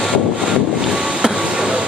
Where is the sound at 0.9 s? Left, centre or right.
Right.